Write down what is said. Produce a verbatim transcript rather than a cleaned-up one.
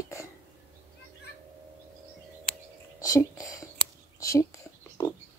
Чик, чик.